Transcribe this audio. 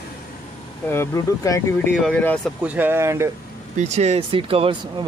Bluetooth connectivity वगैरह सब कुछ है। एंड पीछे सीट कवर्स।